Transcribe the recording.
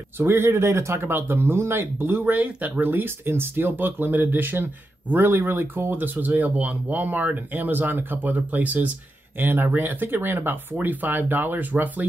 So we're here today to talk about the Moon Knight Blu-ray that released in Steelbook Limited Edition. Really, really cool. This was available on Walmart and Amazon, a couple other places. And I think it ran about $45 roughly.